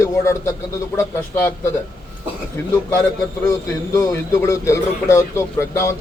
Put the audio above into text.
ಓಡಾಡ್ತಕ್ಕಂಥದ್ದು ಕೂಡ ಕಷ್ಟ ಆಗ್ತದೆ. ಹಿಂದೂ ಕಾರ್ಯಕರ್ತರು ಇವತ್ತು, ಹಿಂದೂಗಳು ಇವತ್ತು ಎಲ್ಲರೂ ಕೂಡ ಇವತ್ತು ಪ್ರಜ್ಞಾವಂತ.